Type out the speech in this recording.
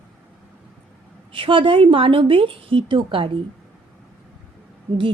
সদাই মানবের হিতকারী।